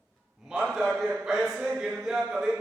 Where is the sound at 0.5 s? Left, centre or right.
Centre.